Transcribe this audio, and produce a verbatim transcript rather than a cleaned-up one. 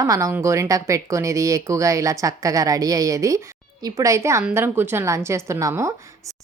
మనం గోరింటాకు పెట్టుకునేది ఎక్కువగా ఇలా చక్కగా రెడీ అయ్యేది. ఇప్పుడైతే అందరం కూర్చొని లంచ్ చేస్తున్నాము.